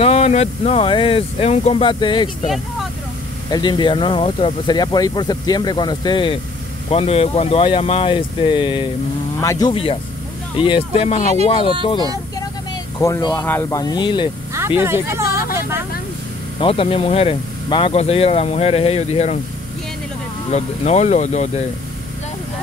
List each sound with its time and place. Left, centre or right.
0.0 s speech: left
2.4 s speech: centre
3.4 s speech: centre
13.0 s speech: centre
14.8 s speech: centre
16.5 s speech: left
20.5 s speech: left